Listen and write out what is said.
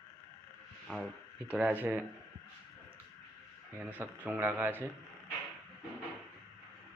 আর ভিতরে আছে, এখানে সব চোঙ রাখা আছে।